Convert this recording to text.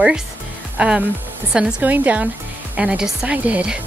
The sun is going down and I decided